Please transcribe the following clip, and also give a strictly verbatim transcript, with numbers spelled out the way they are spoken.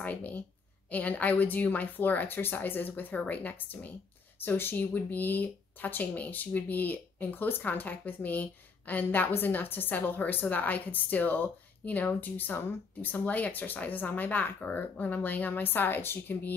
Me. And I would do my floor exercises with her right next to me. So she would be touching me. She would be in close contact with me. And that was enough to settle her so that I could still, you know, do some, do some leg exercises on my back, or when I'm laying on my side, she can be